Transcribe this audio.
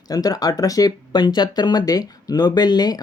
नंतर 1875मध्ये नोबेलने.